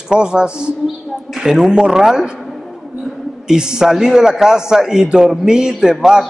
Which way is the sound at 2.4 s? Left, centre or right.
Centre.